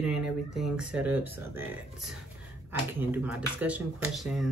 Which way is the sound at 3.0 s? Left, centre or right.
Centre.